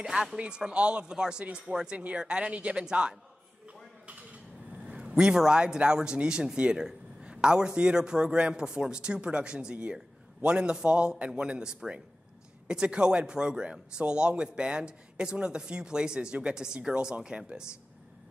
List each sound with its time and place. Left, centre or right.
0.0 s a man's voice: centre
2.0 s a man's voice: right
3.6 s a sound: right
4.8 s a man's voice: right